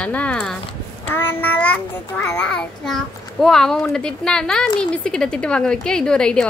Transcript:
அண்ணா அவன் நல்லா இருந்துச்சு, நல்லா இருக்கான். ஓ, அவன் உன்னை திட்டினான்னா நீ மிஸ்ஸு கிட்ட திட்டு வாங்க வைக்க இது ஒரு ஐடியா.